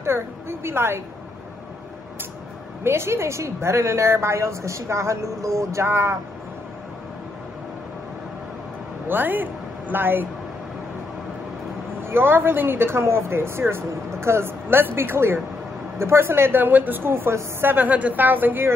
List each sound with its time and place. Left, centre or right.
0.0 s a woman's voice: right
2.8 s a woman's voice: right
9.0 s speech: right
12.0 s speech: right